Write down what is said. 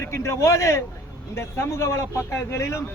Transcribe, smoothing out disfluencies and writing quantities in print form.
இருக்கின்ற போது இந்த சமூக வள பக்கங்களிலும்.